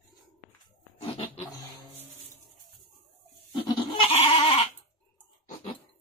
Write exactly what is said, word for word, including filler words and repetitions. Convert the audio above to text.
(no speech)